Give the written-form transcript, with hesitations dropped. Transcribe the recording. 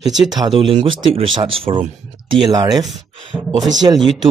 Hiche Thadou Linguistic Research Forum, TLRF, official YouTube.